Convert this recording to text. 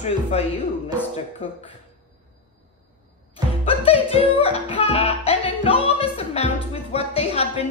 True for you, Mr. Cook. But they do an enormous amount with what they have been.